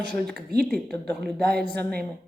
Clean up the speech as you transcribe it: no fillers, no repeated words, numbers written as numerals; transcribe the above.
Квіти та доглядають за ними.